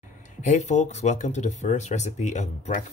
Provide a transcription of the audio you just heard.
Hey folks, welcome to the first recipe of breakfast.